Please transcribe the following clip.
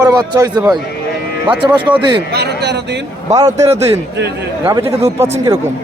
বাচ্চা হয়েছে ভাই। বাচ্চা বয়স কতদিন? 12-13 দিন। 12-13 দিন। গাভী থেকে দুধ পাচ্ছেন কিরকম?